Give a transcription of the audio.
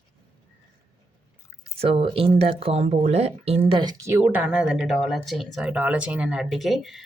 So இந்த காம்போவில் இந்த க்யூட்டான ரெண்டு dollar chain, sorry, dollar chain and அட்டிகை.